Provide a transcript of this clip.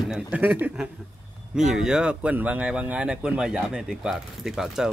မီးယူႇယဝ်ႉ ၵူၼ်းဝႃႈငၢႆႈဝႃႈငၢႆႈၼႃႇ ၵူၼ်းဝႃႈယၢပ်ႇၼႆႉ တေၵႂႃႇၸဝ်ႈ။